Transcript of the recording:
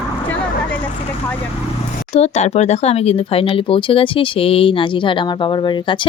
চলো তাহলে লাস্সিটা খাওয়া যাক। তো তারপর দেখো আমি কিন্তু ফাইনালি পৌঁছে গেছি সেই নাজিরহাট আমার বাবার বাড়ির কাছে।